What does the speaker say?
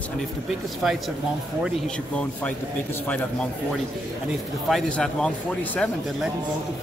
And if the biggest fight's at 140, he should go and fight the biggest fight at 140. And if the fight is at 147, then let him go to